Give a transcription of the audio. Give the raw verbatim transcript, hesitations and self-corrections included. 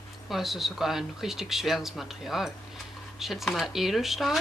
Oh, es ist sogar ein richtig schweres Material. Ich schätze mal Edelstahl.